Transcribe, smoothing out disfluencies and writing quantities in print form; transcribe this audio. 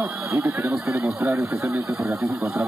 Y que tenemos que demostrar, especialmente porque aquí se encontraba.